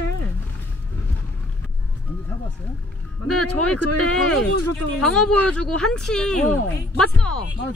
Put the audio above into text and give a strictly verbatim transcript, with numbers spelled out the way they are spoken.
언제 타봤어요? 네, 저희 그때 방어 보여주고 한치. 어. 맞죠?